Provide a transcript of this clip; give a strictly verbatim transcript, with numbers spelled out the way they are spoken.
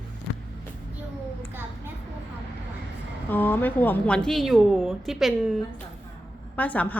อยู่กับแม่ครูหอมหวนค่ะ อ๋อแม่ครูหอมหวนที่อยู่ที่เป็น บ้านสามพร้าว บ้านสาม